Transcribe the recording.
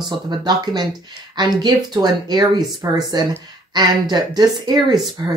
Sort of a document and give to an Aries person. And this Aries person.